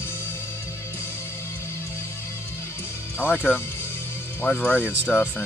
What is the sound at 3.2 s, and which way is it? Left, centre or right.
Speech, left.